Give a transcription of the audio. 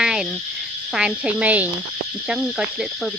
នសែនឆេងមេងអញ្ចឹងក៏ឆ្លៀតធ្វើ។